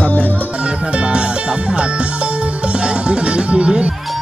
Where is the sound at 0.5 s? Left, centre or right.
Right.